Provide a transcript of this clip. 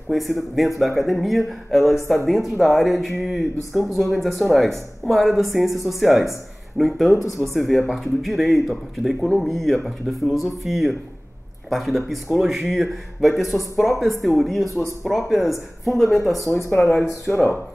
Conhecida dentro da academia, ela está dentro da área dos campos organizacionais, uma área das ciências sociais. No entanto, se você vê a partir do direito, a partir da economia, a partir da filosofia, a partir da psicologia, vai ter suas próprias teorias, suas próprias fundamentações para a análise institucional.